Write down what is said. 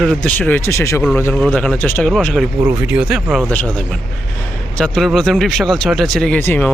উদ্দেশ্যে রয়েছে সেই সকল নৌযানগুলো দেখানোর চেষ্টা করবো। আশা করি পুরো ভিডিওতে আপনারা আমাদের সাথে থাকবেন। চাঁদপুরের প্রথম ট্রিপ সকাল 6টা ছেড়ে গেছি।